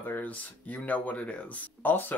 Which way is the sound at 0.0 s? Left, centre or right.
Left.